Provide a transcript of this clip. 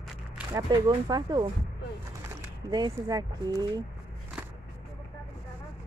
Já pegou, não faz tu? Desses aqui.